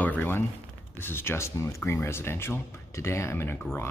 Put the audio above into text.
Hello everyone, this is Justin with Green Residential. Today I'm in a garage.